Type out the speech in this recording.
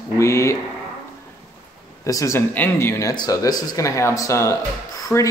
This is an end unit, so this is going to have some pretty